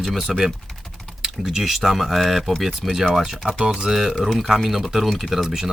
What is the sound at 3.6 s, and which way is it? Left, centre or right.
Speech, centre.